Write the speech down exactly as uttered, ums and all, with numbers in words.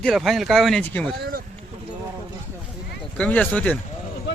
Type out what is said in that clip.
तिला फायनल काय होण्याची किंमत? कमी जास्त होते ना?